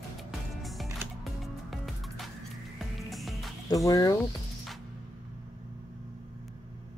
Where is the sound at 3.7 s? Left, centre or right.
Centre.